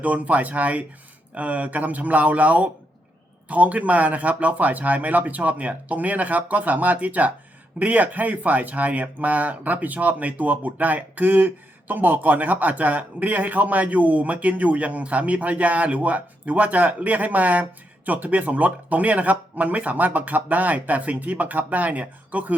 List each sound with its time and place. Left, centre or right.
0.0 s speech: right